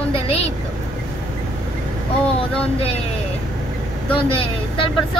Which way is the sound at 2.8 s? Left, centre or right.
Left.